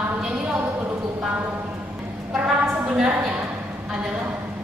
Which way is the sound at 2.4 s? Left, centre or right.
Centre.